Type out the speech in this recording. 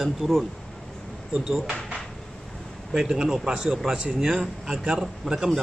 Turun untuk baik dengan operasi-operasinya agar mereka mendapatkan.